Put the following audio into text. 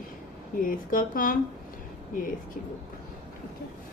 ये इसका काम, ये इसकी लुक, ठीक है।